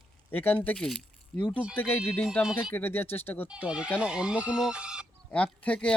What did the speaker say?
এখান থেকেই ইউটিউব থেকেই রিডিংটা আমাকে কেটে দেওয়ার চেষ্টা করতে হবে। কেন অন্য কোনো অ্যাপ থেকে।